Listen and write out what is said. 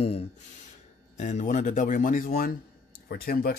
And one of the double your monies one for $10.